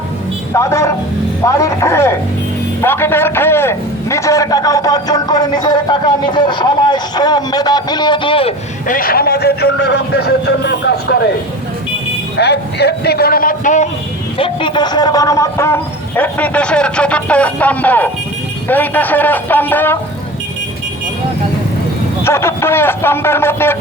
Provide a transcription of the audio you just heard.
তাদের বাড়ির খেয়ে, পকেটের খেয়ে, নিজের টাকা উপার্জন করে, নিজের টাকা, নিজের সময়, শ্রম, মেধা বিলিয়ে দিয়ে এই সমাজের জন্য এবং দেশের জন্য কাজ করে। একটি গণমাধ্যম, একটি দেশের গণমাধ্যম, একটি দেশের চতুর্থ স্তম্ভ। এই দেশের স্তম্ভ, চতুর্থ স্তম্ভের মধ্যে।